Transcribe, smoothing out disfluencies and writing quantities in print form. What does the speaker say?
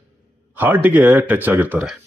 ಹಾರ್ಟಿಗೆ touch ಆಗಿರ್ತಾರೆ.